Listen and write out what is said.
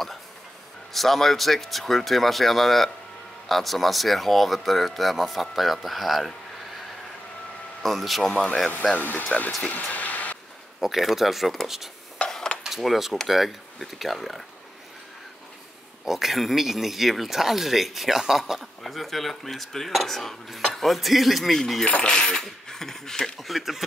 Samma utsikt 7 timmar senare. Alltså man ser havet där ute. Man fattar ju att det här under sommaren är väldigt, väldigt fint. Okej, hotellfrukost. Två löskokta ägg, lite kaviar. Och en mini-jultallrik, ja. Jag vet att jag lät mig inspireras av din. Och en till mini-jultallrik. Och lite.